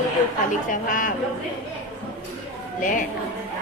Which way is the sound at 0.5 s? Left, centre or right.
Left.